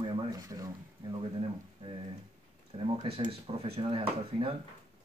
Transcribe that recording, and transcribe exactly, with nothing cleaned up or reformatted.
Muy amarga, pero es lo que tenemos. Eh, tenemos que ser profesionales hasta el final.